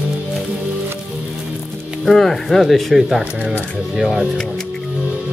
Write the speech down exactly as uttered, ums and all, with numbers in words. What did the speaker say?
А, надо еще и так, наверное, сделать.